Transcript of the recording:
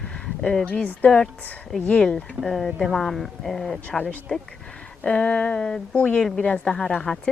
Biz 4 yıl devam çalıştık. Bu yıl biraz daha rahatız.